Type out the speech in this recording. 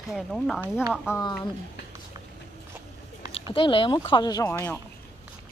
Thì lúc nói do cái lấy mất khó rồi ạ.